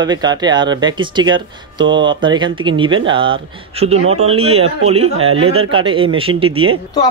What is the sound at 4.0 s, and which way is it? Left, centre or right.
Speech, right.